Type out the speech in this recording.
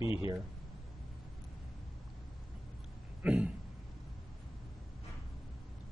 Here.